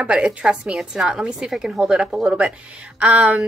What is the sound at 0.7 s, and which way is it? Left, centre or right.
A woman's voice, centre.